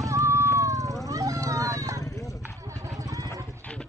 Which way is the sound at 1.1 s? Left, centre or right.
Right.